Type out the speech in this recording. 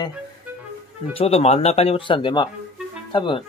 ちょうど真ん中に落ちたんで、まあ、多分、